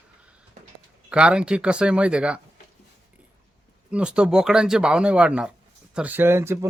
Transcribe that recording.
कारण की कसं आहे माहिती आहे का, नुसतं बोकडांचे भाव नाही वाढणार तर शेळ्यांचे पण.